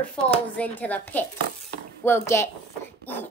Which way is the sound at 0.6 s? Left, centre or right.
Centre.